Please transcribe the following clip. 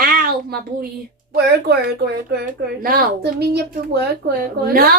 Ow, my booty. Work, work, work, work, work. No. To me, you have to work, work, work. No.